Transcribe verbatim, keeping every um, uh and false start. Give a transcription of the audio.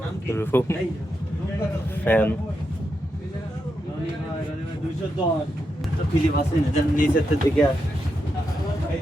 Room, fan. দুইশো দশ তো ফিলিপ আছে না, নিচের দিকে।